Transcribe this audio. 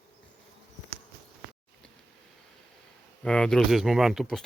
Друзі, з моменту.